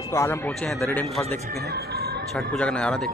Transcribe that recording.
तो आज हम पहुंचे हैं दर्री डैम के पास, देख सकते हैं छठ पूजा का नज़ारा। देख।